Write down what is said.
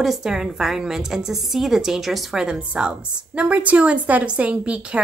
Their environment and to see the dangers for themselves. Number two, instead of saying be careful,